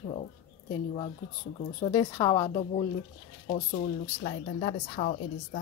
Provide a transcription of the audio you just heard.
Well, then you are good to go. So this is how our double loop also looks like, and that is how it is done.